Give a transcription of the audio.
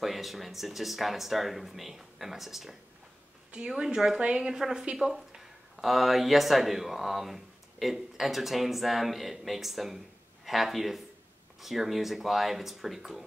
Play instruments. It just kind of started with me and my sister. Do you enjoy playing in front of people? Yes, I do. It entertains them. It makes them happy to hear music live. It's pretty cool.